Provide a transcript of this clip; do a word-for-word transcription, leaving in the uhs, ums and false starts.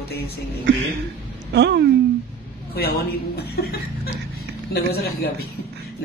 Tingin. Um. Kuya, wani mo. Nag-usa ka gabi.